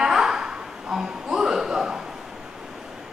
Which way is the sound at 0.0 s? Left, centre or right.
Centre.